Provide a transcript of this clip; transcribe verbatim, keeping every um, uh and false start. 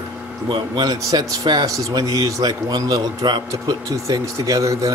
Well, when it sets fast is when you use like one little drop to put two things together, then.